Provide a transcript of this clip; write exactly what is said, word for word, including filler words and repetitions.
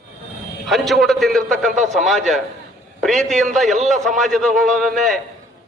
ಹಂಚಿಕೊಂಡು ತಿಂದಿರ್ತಕ್ಕಂಥ ಸಮಾಜ, ಪ್ರೀತಿಯಿಂದ ಎಲ್ಲ ಸಮಾಜದಗಳನ್ನೇ.